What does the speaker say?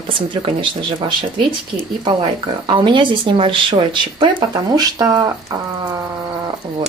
Посмотрю, конечно же, ваши ответики и полайкаю. А у меня здесь небольшое ЧП, потому что вот.